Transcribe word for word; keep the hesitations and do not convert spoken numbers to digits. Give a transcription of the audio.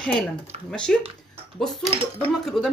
حالا. ماشي، بصوا ضمك القدام.